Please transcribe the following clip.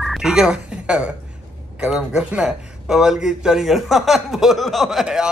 ठीक है भाई, खत्म करना है, बल्कि इच्छा नहीं करता बोल रहा हूँ मैं यार।